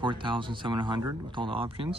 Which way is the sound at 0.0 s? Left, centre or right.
Centre.